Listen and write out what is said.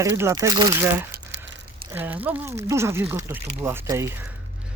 Dlatego że no, duża wilgotność tu była w tej.